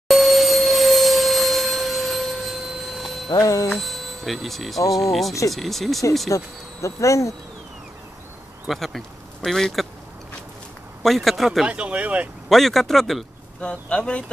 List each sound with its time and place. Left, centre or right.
0.1 s tuning fork: centre
3.3 s speech: left
3.7 s speech: centre
6.3 s speech: left
8.6 s speech: centre
11.0 s speech: centre
11.6 s speech: centre
12.4 s speech: centre
13.6 s speech: centre